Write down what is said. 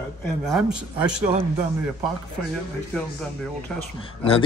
And I still haven't done the Apocrypha yet, and I still haven't done the Old Testament. Now,